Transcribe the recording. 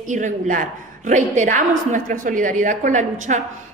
Irregular. Reiteramos nuestra solidaridad con la lucha